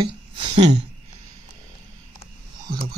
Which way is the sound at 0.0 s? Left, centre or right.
Centre.